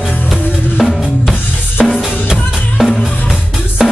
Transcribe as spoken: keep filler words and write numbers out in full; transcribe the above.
(no speech)